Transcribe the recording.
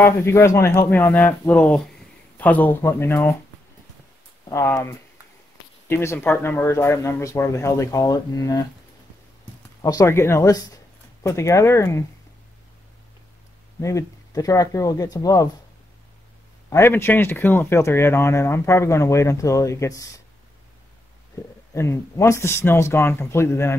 If you guys want to help me on that little puzzle, let me know. Give me some part numbers, item numbers, whatever the hell they call it, and I'll start getting a list put together, and maybe the tractor will get some love. I haven't changed the coolant filter yet on it. I'm probably going to wait until it gets... And once the snow's gone completely, then I